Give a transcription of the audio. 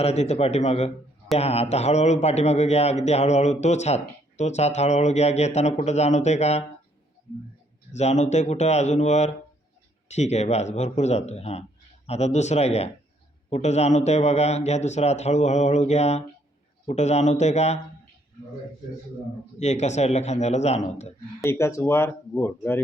तिथं पाठीमागं. हां, आता हळूहळू पाठीमागं घ्या, अगदी हळूहळू. तोच हात हळूहळू घ्या. घेताना कुठं जाणवतंय का? जाणवतंय कुठं? अजून वर. ठीक आहे, बस, भरपूर जातोय. हां, आता दुसरा घ्या. कुठं जाणवतंय बघा. घ्या दुसरा हात, हळू हळूहळू घ्या. कुठं जाणवतंय का? एका साईडला खांद्याला जाणवतं. एकाच वर. Good, very.